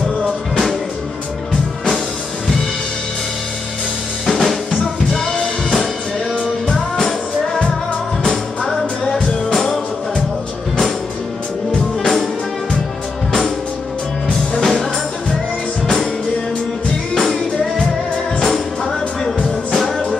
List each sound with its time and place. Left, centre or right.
4.3 s drum kit: centre
4.7 s music: centre
9.1 s music: centre
12.0 s music: centre
14.5 s music: centre
17.1 s music: centre